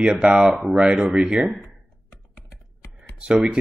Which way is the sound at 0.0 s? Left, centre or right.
Right.